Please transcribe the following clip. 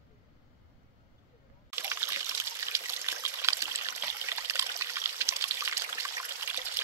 (no speech)